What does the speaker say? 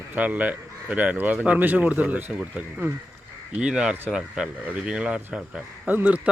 നടത്താനുള്ള ഒരു അനുവാദം പെർമിഷൻ കൊടുത്തിട്ടുണ്ട്. പെർമിഷൻ കൊടുത്തിട്ടുണ്ട്. ഈ നേർച്ച നടത്താനുള്ള, ബദരീങ്ങളെ നേർച്ച നടത്താൻ. അത് നിർത്താൻ.